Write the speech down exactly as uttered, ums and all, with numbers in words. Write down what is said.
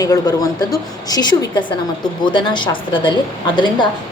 ಬರುವಂಥದ್ದು ಶಿಶು ವಿಕಸನ ಮತ್ತು ಬೋಧನಾ ಶಾಸ್ತ್ರದಲ್ಲಿ. ಅದರಿಂದ.